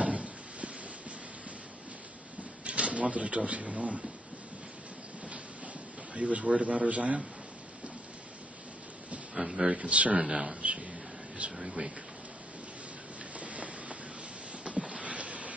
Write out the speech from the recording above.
I wanted to talk to you alone. Are you as worried about her as I am? I'm very concerned, Alan. She is very weak.